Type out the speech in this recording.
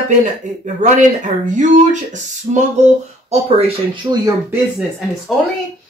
Been running a huge smuggle operation through your business, and it's only